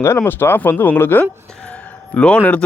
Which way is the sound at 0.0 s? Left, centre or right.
Left.